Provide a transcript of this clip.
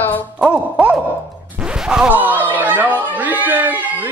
Oh, oh! Oh, no, respin,